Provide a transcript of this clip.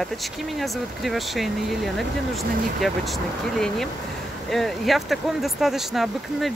Ребяточки, меня зовут Кривошеина Елена, где нужно ник, я обычно Келени. Я в таком достаточно обыкновенном.